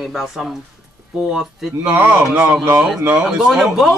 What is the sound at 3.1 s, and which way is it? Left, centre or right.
Speech, centre.